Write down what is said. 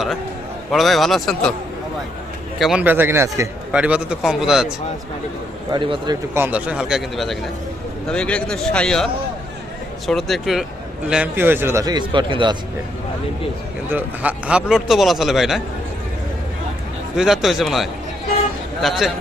বড় ভাই ভালো আছেন তো? কেমন বেচা কিনা আজকে? পাড়ি পাতা তো কম বোঝা যাচ্ছে, পাড়ি পাত্র একটু কম দর্শক, হালকা কিন্তু বেচা কিনা। তবে এগুলো কিন্তু সাইয়া ছোটোতে একটু ল্যাম্পি হয়েছিল দর্শক, স্পট কিন্তু আছে, কিন্তু হাফ লোড তো বলা চলে ভাই না? দুই দাঁত তো হয়েছে মনে হয়, যাচ্ছে।